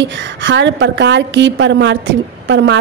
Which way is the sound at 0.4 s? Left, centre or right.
Right.